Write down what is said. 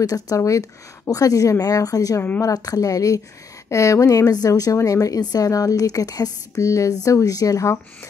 الترويض، وخديجة معاه، وخديجة عمرها تخلى عليه. ونعم الزوجة ونعم الإنسانة اللي كتحس بالزوج ديالها.